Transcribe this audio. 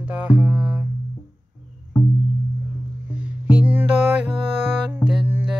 Daha.